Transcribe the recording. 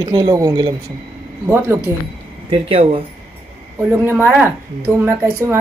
कितने लोग होंगे लमसम? बहुत लोग थे। फिर क्या हुआ? वो लोग ने मारा तो मैं कैसे वहाँ।